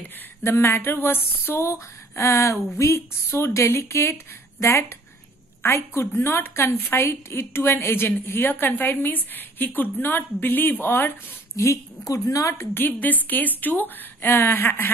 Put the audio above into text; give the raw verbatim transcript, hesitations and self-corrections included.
The matter was so uh, weak, so delicate that I could not confide it to an agent. Here confide means he could not believe or he could not give this case to uh,